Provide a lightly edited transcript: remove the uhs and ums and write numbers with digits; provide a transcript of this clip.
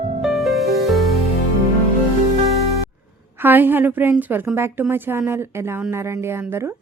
Hi hello friends, welcome back to my channel. ఎలా ఉన్నారండి అందరూ?